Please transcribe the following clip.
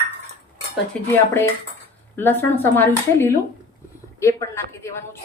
પછી જે આપણે લસણ સમાર્યું છે લીલું, એ પણ નાખી દેવાનું છે.